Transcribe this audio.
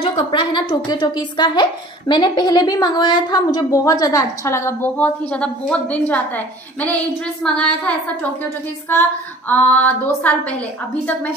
जो कपड़ा है ना टोक्यो टॉकीज का है, मैंने पहले भी मंगवाया था, मुझे बहुत ज़्यादा अच्छा लगा, बहुत ही ज़्यादा, बहुत दिन जाता है। मैंने एक ड्रेस मंगाया था ऐसा टोक्यो टॉकीज का 2 साल पहले, अभी तक मैं।